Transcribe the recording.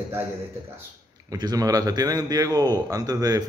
Detalle de este caso. Muchísimas gracias. ¿Tienen, Diego, antes de